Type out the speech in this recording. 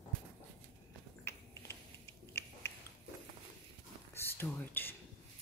Storage.